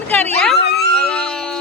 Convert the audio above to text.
કરીએ.